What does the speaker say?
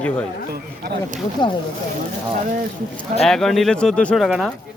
কি ভাই? একবার নিলে 1400 টাকা না?